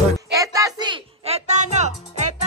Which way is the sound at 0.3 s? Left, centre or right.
Centre.